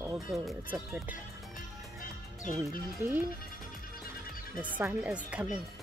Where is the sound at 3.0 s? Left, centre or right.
Centre.